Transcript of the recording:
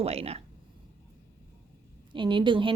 วยนะ อันนี้ดึงให้